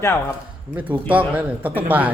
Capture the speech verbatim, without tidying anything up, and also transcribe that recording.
เจ้าครับ มันไม่ถูกต้องนะเนี่ยต้องต้องบ่าย